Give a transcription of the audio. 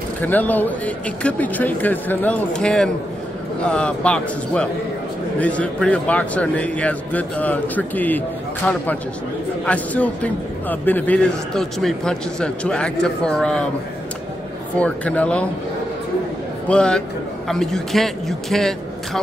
Canelo, it could be tricky because Canelo can box as well. He's a pretty good boxer and he has good, tricky counter punches. I still think Benavidez throws too many punches and too active for Canelo. But I mean, you can't count.